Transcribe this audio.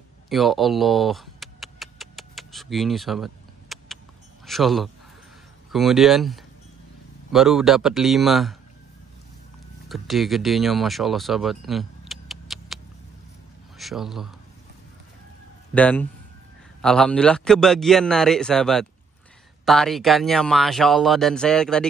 Ya Allah. Segini sahabat. Masya Allah. Kemudian baru dapat 5. Gede-gedenya Masya Allah sahabat nih. Masya Allah. Dan alhamdulillah kebagian narik sahabat. Tarikannya Masya Allah. Dan saya tadi